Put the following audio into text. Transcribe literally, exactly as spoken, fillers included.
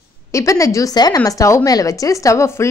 இப்போ இந்த ஜூஸை நம்ம ஸ்டவ் மேலே வச்சு ஸ்டவ்வை ஃபுல்